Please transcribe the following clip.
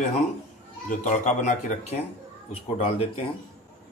हम जो तड़का बना के रखे हैं उसको डाल देते हैं।